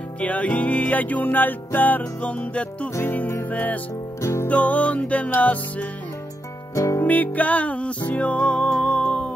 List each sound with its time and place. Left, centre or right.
0.2 s music: left
3.0 s music: left
4.2 s music: left
4.5 s music: left
6.7 s music: left
7.0 s music: left